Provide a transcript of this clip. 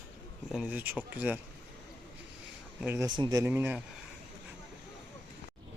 Denizi çok güzel. Neredesin Delimine?